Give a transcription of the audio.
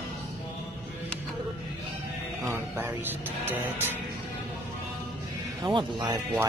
Oh, the batteries are dead. I want live wire.